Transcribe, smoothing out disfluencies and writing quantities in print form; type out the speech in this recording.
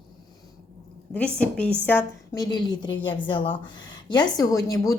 250 мл я взяла. Я сьогодні буду.